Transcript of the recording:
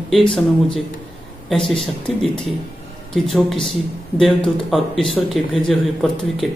एक समय मुझे ऐसी शक्ति दी थी कि जो किसी देवदूत और ईश्वर के भेजे हुए पृथ्वी के।